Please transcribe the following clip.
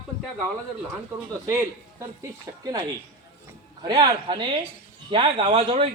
पण त्या गावाला जर लहान करून असेल तर ते शक्य नाही. खऱ्या अर्थाने ह्या गावाजवळ.